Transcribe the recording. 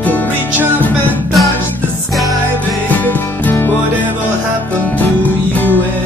To reach up and touch the sky, baby. Whatever happened to you?